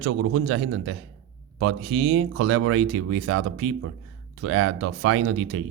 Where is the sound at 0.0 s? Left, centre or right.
Right.